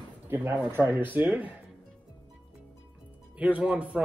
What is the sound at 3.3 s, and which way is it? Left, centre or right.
Speech, right.